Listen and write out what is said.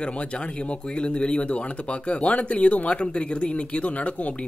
ஜானகி அம்மா குகையிலிருந்து வெளியே வந்து வானத்தை பார்க்க வானத்தில் ஏதோ மாற்றம் தெரிகிறது, இன்னைக்கு ஏதோ நடக்கும் அப்படின்னு.